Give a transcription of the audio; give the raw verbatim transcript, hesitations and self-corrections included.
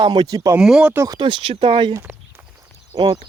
Типа мото хтось читає. От.